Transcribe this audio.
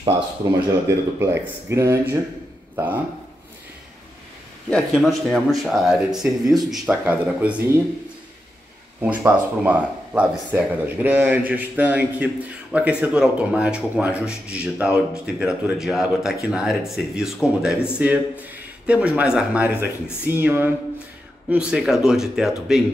Espaço para uma geladeira duplex grande, tá? E aqui nós temos a área de serviço destacada na cozinha, com espaço para uma lave seca das grandes, tanque, o aquecedor automático com ajuste digital de temperatura de água está aqui na área de serviço, como deve ser. Temos mais armários aqui em cima, um secador de teto bem